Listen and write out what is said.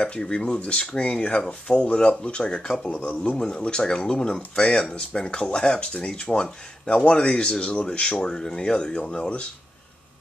After you remove the screen, you have a folded up, looks like a couple of aluminum, looks like an aluminum fan that's been collapsed in each one. Now one of these is a little bit shorter than the other, you'll notice.